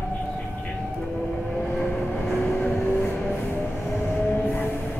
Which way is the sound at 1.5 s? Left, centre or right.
Centre.